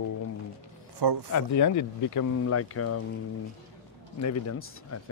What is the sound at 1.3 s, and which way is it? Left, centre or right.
Speech, left.